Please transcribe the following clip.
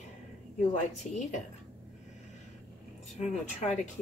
you like to eat it. So I'm going to try to keep